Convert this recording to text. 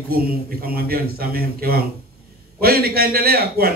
Gumu, nikamwambia nisamehe mke wangu. Kwa hiyo nikaendelea kuwa.